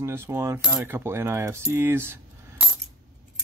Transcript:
In this one, found a couple NIFCs.